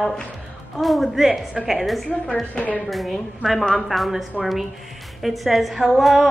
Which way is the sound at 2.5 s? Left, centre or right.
Left.